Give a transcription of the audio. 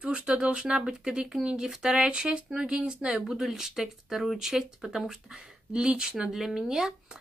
Что должна быть к этой книге вторая часть, но я не знаю, буду ли читать вторую часть, потому что лично для меня